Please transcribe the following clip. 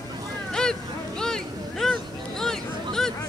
Left, right, left, right, left.